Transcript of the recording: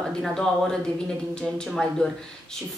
Din a doua oră devine din ce în ce mai dur și